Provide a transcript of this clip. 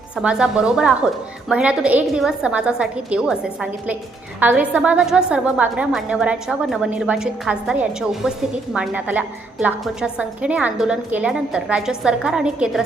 समाजाबरोबर आहोत, महिन्यातून एक दिवस समाजासाठी देऊ असे सांगितले. आगरी समाजाच्या सर्व मागण्या मान्यवरांच्या व नवनिर्वाचित खासदार यांच्या उपस्थितीत मांडण्यात आल्या. लाखोंच्या संख्येने आंदोलन केल्यानंतर राज्य सरकार आणि केंद्र.